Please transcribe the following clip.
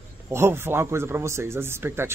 Vou falar uma coisa pra vocês, as expectativas.